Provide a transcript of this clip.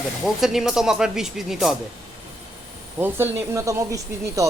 Wholesale নিম্নতম আপনার 20 piece নিতে হবে, হোলসেল নিম্নতম 20 পিস নিতে হবে।